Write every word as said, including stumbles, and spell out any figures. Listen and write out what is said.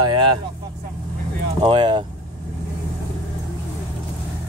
Yeah. Oh yeah.